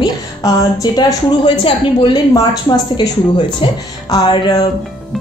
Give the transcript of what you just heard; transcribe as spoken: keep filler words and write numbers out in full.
যেটা শুরু হয়েছে আপনি বললেন মার্চ মাস থেকে শুরু হয়েছে, আর।